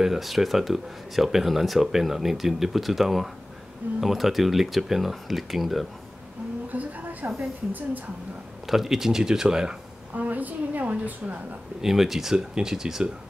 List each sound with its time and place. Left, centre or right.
0.0 s speech: centre
6.7 s a sound: right
8.6 s speech: centre
10.1 s a woman's voice: right
11.8 s speech: centre